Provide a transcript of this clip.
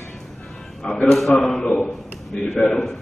అగ్రస్థానంలో నిలిపారు.